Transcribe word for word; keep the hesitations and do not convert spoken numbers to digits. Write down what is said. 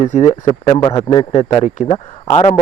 ಇದೆ ಸೆಪ್ಟೆಂಬರ್ ಹದಿನೆಂಟನೇ ತಾರೀಕಿಂದ ಆರಂಭ.